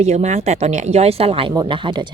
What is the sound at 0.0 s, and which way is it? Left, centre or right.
Speech, right.